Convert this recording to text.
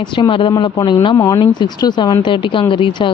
Next time Marudhamalai போனீங்கன்னா morning 6 to 7:30க்கு அங்கே reach.